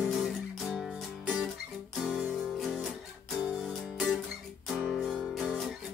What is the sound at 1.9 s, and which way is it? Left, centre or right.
Guitar, centre.